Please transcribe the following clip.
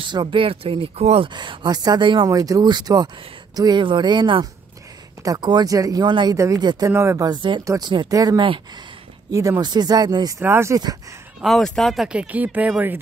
Roberto i Nicole, a sada imamo i društvo, tu je i Lorena, također i ona ide vidjeti te nove baze, točnije terme. Idemo svi zajedno istražiti, a ostatak ekipe, evo ih.